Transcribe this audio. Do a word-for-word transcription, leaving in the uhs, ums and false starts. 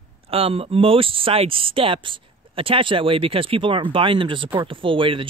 Um, most side steps attach that way because people aren't buying them to support the full weight of the